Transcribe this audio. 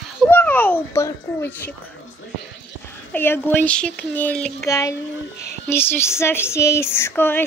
Вау, паркурчик. А я гонщик нелегальный. Не со всей скорости.